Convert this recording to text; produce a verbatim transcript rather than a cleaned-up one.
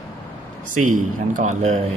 สี่ กันก่อนเลย